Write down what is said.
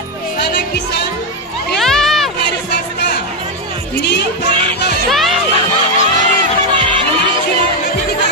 Sana Kisan, सहकारी संस्था नि।